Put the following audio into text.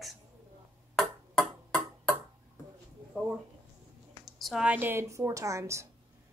4. So I did 4 times.